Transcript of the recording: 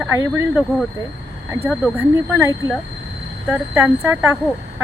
आईवडील दोघं होते आणि जेव्हा दोघांनी पण ऐकलं तर त्यांचा टाहो.